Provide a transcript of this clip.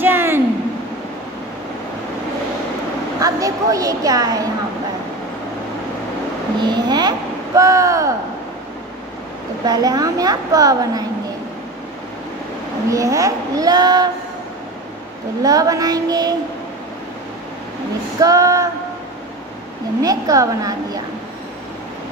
अब देखो ये क्या है यहाँ पर, ये है प। तो पहले हम यहाँ प बनाएंगे। अब ये है ल, तो ल बनाएंगे। ये क, ये हमने क बना दिया।